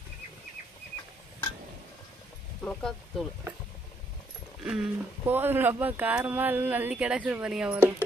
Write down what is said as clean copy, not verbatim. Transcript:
மிளகாத்தூள். போதும், ரொம்ப காரமாக இல்லைன்னு நல்லி கிடக்கு பாருங்க. வரும்.